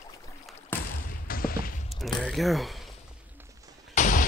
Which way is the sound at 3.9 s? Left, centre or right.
Left.